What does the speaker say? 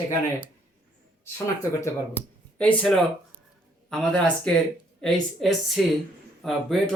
সেখানে শনাক্ত করতে পারবো। এই ছিল আমাদের আজকের HSC BUET.